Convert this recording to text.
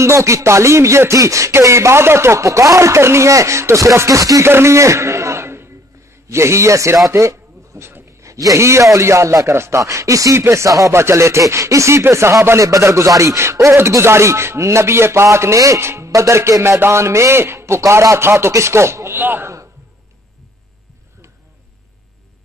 बंदों की तालीम ये थी कि इबादत और पुकार करनी है तो सिर्फ किसकी करनी है? यही है सिराते, यही है औलिया अल्लाह का रास्ता। इसी पे सहाबा चले थे, इसी पे सहाबा ने बदर गुजारी, ओहद गुजारी। नबी पाक ने बदर के मैदान में पुकारा था तो किसको?